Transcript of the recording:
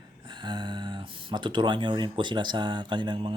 Matuturuan nyo rin po sila sa kanilang mga